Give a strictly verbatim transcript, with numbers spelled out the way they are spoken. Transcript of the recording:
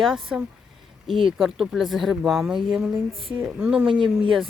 М'ясом і картопля з грибами є млинці. Ну, мені м'ясо.